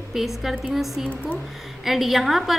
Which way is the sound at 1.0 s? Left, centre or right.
Right.